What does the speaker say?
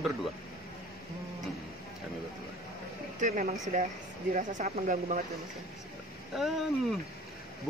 Berdua. Kami berdua. Itu memang sudah dirasa sangat mengganggu banget ya, Mas?